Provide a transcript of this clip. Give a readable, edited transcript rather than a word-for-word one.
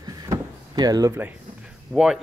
Yeah, lovely. White